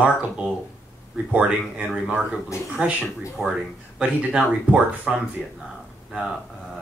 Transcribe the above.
Remarkable reporting and remarkably prescient reporting, but he did not report from Vietnam. Now,